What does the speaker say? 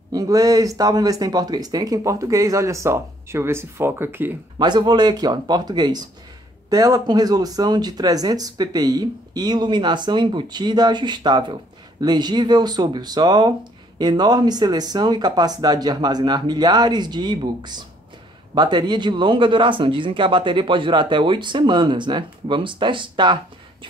Em inglês, tá, vamos ver se tem em português. Tem aqui em português, olha só. Deixa eu ver se foca aqui. Mas eu vou ler aqui, ó, em português. Tela com resolução de 300 ppi e iluminação embutida ajustável. Legível sob o sol, enorme seleção e capacidade de armazenar milhares de e-books. Bateria de longa duração. Dizem que a bateria pode durar até 8 semanas, né? Vamos testar. De